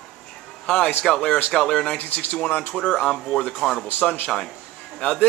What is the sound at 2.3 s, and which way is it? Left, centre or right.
A man's voice, left.